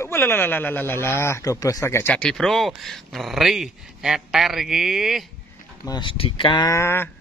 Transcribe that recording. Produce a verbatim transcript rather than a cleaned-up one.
Walalalalalalah, double strike jadi, bro. Ngeri, eter iki. Mas Dika.